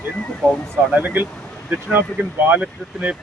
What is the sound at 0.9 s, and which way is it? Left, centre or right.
Speech, right.